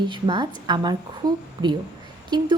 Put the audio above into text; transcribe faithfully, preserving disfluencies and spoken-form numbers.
ইলিশ মাছ আমার খুব প্রিয়, কিন্তু।